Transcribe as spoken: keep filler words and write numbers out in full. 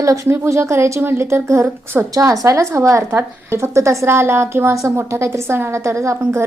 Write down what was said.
लक्ष्मीपूजा करायची म्हटली तर घर स्वच्छ असायलाच हवं. अर्थात फक्त दसरा आला किंवा असं मोठा काहीतरी सण आला तरच आपण घर.